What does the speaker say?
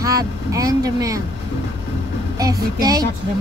Have Enderman. If They can catch the